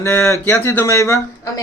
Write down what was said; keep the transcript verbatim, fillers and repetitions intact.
અને ક્યાંથી તમે આવ્યા? અમે.